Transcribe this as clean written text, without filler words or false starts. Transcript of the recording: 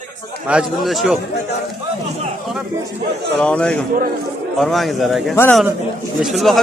Majburlash yo'q. Assalomu alaykum. Hormangizlar aka. Mana uni. Nechi pul baho?